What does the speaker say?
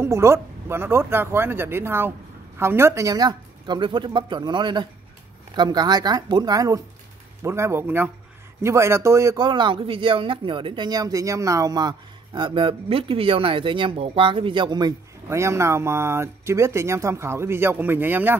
Bùng đốt và nó đốt ra khói, nó dẫn đến hao hao nhớt anh em nhá. Cầm cái phốt bắp chuẩn của nó lên đây, cầm cả hai cái, bốn cái luôn, bốn cái bỏ cùng nhau. Như vậy là tôi có làm cái video nhắc nhở đến cho anh em, thì anh em nào mà biết cái video này thì anh em bỏ qua cái video của mình, còn anh em nào mà chưa biết thì anh em tham khảo cái video của mình anh em nhá.